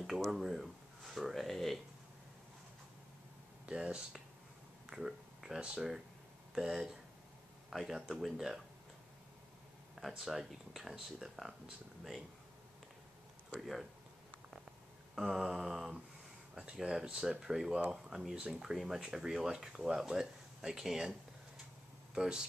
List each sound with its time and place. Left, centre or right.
0.0 s speech: centre
3.6 s speech: centre
9.9 s speech: centre
13.6 s speech: centre
15.2 s speech: centre
22.1 s speech: centre